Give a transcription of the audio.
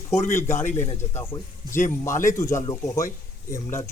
Four wheel ગાડી લઈને જતા હોય, જે માલેતુજાર લોકો હોય, એમના.